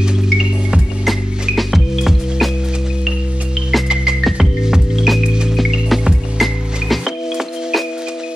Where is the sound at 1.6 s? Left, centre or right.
Centre.